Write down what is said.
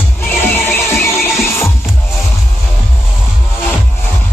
(no speech)